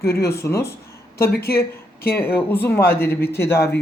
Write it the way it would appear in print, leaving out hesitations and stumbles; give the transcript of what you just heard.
Görüyorsunuz. Tabii ki uzun vadeli bir tedavi.